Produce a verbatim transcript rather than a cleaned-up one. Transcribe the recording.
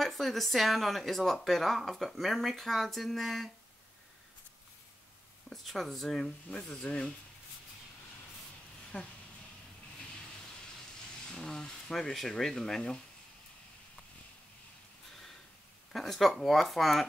Hopefully the sound on it is a lot better. I've got memory cards in there. Let's try the zoom. Where's the zoom? Huh. Uh, maybe I should read the manual. Apparently it's got Wi-Fi on it.